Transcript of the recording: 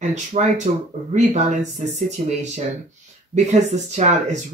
and try to rebalance the situation because this child is